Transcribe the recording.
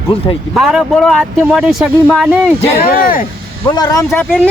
ભૂલ થઈ ગઈ. મારો બોલો, આજથી મોડી સગી માની જય. બોલો રામ સાહેબ.